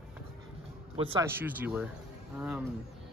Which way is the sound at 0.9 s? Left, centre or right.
Centre.